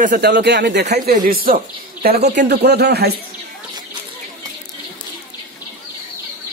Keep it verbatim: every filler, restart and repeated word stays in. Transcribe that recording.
আছে তেওঁলোকে আমি দেখাইছো এই দৃশ্য, তেওঁলোকক কিন্তু কোনো ধৰণৰ।